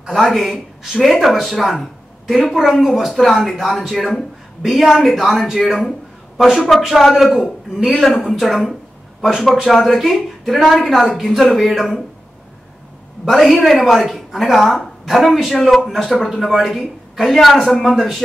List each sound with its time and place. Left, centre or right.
0.0 s speech: centre
5.6 s speech: centre
6.3 s speech: centre
13.3 s speech: centre